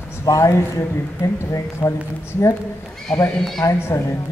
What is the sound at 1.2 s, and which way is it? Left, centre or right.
Speech, left.